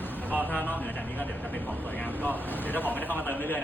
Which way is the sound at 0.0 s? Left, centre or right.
Left.